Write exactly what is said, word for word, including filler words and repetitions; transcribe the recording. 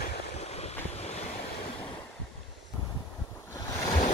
(no speech)